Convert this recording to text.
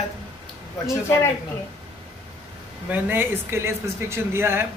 नीचे बैठ के। मैंने इसके लिए स्पेसिफिकेशन दिया है।